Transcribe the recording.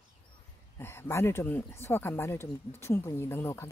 마늘 좀, 수확한 마늘 좀 충분히 넉넉하게.